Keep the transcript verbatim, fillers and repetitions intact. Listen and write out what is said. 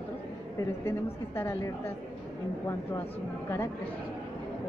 Pero tenemos que estar alertas en cuanto a su carácter.